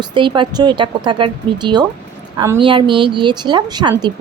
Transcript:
বুঝতেই পারছো এটা কোথাকার ভিডিও। আমি আর মেয়ে গিয়েছিলাম শান্তিপুর।